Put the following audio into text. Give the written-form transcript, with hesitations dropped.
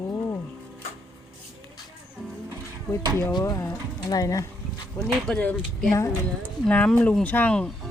ก๋วยเตี๋ยวอะไรนะ วันนี้ประเดิมแก๊สเลยนะ น้ำลุงช่าง